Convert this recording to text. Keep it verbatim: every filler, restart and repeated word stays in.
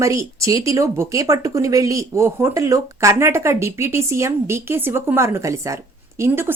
మరి చేతిలో బొకే పట్టుకుని వెళ్లి ఓ హోటల్లో కర్ణాటక deputy CM DK శివకుమార్ను కలిశారు. ఇందుకు.